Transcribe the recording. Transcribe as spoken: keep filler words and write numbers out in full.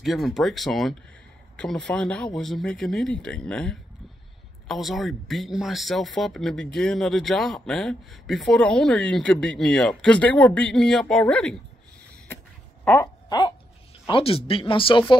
Giving breaks on, come to find out I wasn't making anything, man. I was already beating myself up in the beginning of the job, man. Before the owner even could beat me up. 'Cause they were beating me up already. I, I, I'll just beat myself up.